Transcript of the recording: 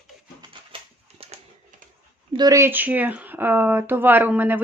До речі, товари у мене.